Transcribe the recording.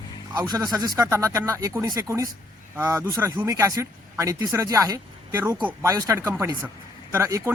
औषधं सजेस्ट करताना त्यांना 19-19, दुसरं ह्युमिक ॲसिड आणि तिसरं जे आहे ते रोको बायोस्टॅट कंपनीचं. तर 19.